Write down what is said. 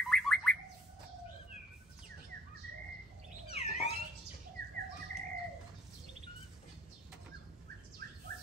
(no speech)